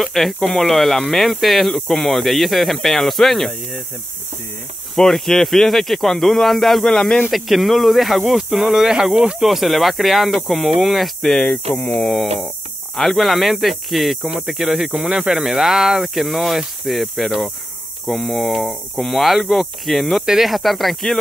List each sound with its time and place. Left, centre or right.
0.0 s speech: centre
4.9 s speech: centre
7.2 s speech: centre
11.5 s speech: left
12.1 s speech: centre
15.3 s speech: centre